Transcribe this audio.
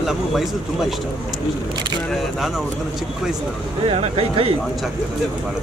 ನಮಗೆ ಮೈಸೂರು ತುಂಬ ಇಷ್ಟ. ನಾನು ಆ ಹುಡುಗನ ಚಿಕ್ಕ ವಯಸ್ಸಿನ ಲಾಂಚ್ ಆಗ್ತಿರೋದು ಭಾಳ.